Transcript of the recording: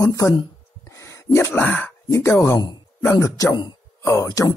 Bón phân, nhất là những cây hoa hồng đang được trồng ở trong.